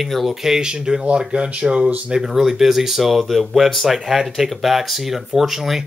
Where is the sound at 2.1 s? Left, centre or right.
Centre.